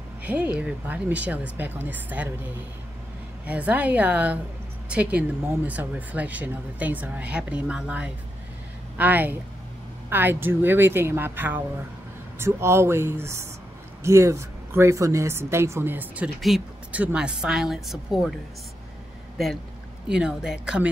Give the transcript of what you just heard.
Hey everybody, Meshelle is back on this Saturday. As I take in the moments of reflection of the things that are happening in my life, I do everything in my power to always give gratefulness and thankfulness to the people, to my silent supporters that, you know, that come